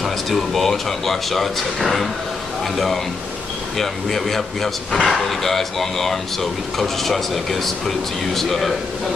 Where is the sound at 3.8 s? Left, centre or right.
Centre.